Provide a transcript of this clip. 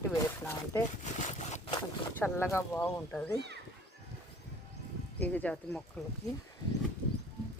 వేసినామంటే కొంచెం చల్లగా బాగుంటుంది తీగజాతి మొక్కలకి.